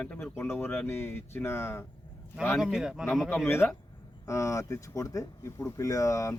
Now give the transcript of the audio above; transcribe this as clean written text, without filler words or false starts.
అంటే మీరు కొండవూరు అని ఇచ్చిన దానికి నమ్మకం మీద తెచ్చి కొడితే ఇప్పుడు పిల్ల.